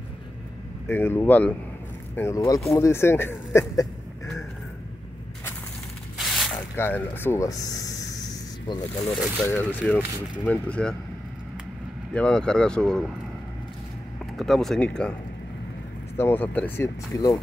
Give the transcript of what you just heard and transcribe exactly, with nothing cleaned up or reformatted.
En el Ubal, en el Ubal, como dicen, acá en las uvas, por la calor, ahorita ya recibieron sus documentos, ya, ya van a cargar su. Acá estamos en Ica, estamos a trescientos kilómetros.